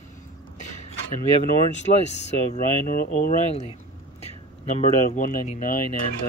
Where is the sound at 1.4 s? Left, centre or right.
Left.